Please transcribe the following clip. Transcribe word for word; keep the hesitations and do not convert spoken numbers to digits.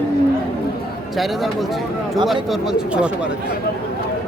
চার হাজার বলছি, চুয়াত্তর বলছি, পাঁচশো বারো।